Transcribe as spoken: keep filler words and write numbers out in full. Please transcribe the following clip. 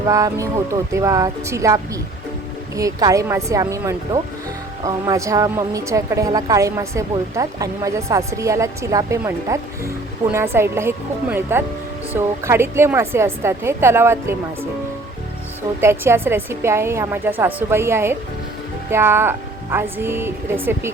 जेव्हा मी होतो तेव्हा चिलापी हे काळे मासे आम्ही म्हणतो. माझ्या मम्मीच्या इकडे ह्याला काळे मासे बोलतात आणि माझ्या सासरी याला चिलापे म्हणतात. पुण्या साईडला हे खूप मिळतात. सो खाडीतले मासे असतात हे, तलावातले मासे. सो त्याची आज रेसिपी आहे. ह्या माझ्या सासूबाई आहेत, त्या आज ही रेसिपी.